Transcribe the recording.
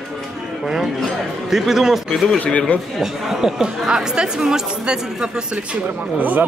Понял? Ты придумал, придумаешь и вернут. А, кстати, вы можете задать этот вопрос Алексею Громакову.